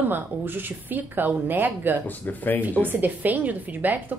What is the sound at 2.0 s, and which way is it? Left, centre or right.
Speech, left.